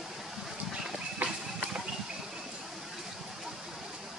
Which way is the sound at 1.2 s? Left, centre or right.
Right.